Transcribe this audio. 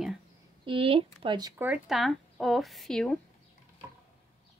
E pode cortar o fio.